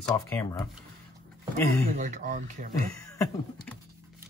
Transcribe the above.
It's off camera. Like on camera.